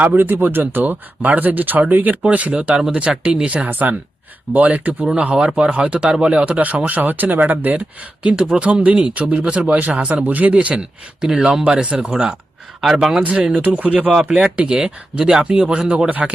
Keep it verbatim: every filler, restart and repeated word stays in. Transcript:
বিরতি পর্যন্ত ভারতের যে ছয়টি উইকেট পড়েছিল, তার মধ্যে চারটেই নিয়েছেন হাসান। বল একটু পুরনো হওয়ার পর হয়তো তার বলে অতটা সমস্যা হচ্ছে না ব্যাটারদের, কিন্তু প্রথম দিনই চব্বিশ বছর বয়সে হাসান বুঝিয়ে দিয়েছেন তিনি লম্বা রেসের ঘোড়া। আর বাংলাদেশের এই নতুন খুঁজে পাওয়া প্লেয়ারটিকে যদি আপনিও পছন্দ করে থাকেন।